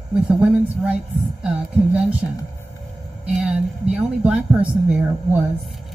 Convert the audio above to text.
With the Women's Rights Convention. And the only black person there was